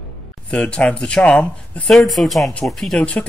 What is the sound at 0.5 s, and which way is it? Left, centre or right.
Speech, centre.